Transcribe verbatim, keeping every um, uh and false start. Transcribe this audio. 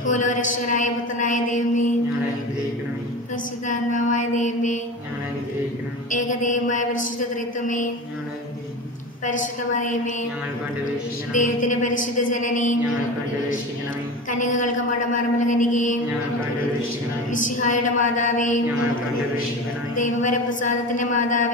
ഭൂലോകരക്ഷകനായ പുത്രനായ ദൈവമേ, ഞങ്ങളെ അനുഗ്രഹിക്കണമേ. പരിശുദ്ധാത്മാവായ ദൈവമേ, ഞങ്ങളെ അനുഗ്രഹിക്കണമേ. ഏകദൈവമായ പരിശുദ്ധ ത്രിത്വമേ, ഞങ്ങളെ അനുഗ്രഹിക്കണമേ. പരിശുദ്ധ മറിയമേ, ഞങ്ങൾക്ക് വേണ്ടി അപേക്ഷിക്കണമേ. ദൈവത്തിന്റെ പരിശുദ്ധ ജനനി, ഞങ്ങൾക്ക് വേണ്ടി അപേക്ഷിക്കണമേ. കന്യകകൾക്ക് മടമാർമല കന്യകേ, ഞങ്ങൾക്ക് വേണ്ടി അപേക്ഷിക്കണമേ. മിശിഹായുടെ മാതാവേ, ഞങ്ങൾക്ക് വേണ്ടി അപേക്ഷിക്കണമേ. ദൈവവരപ്രസാദത്തിന്റെ മാതാവേ.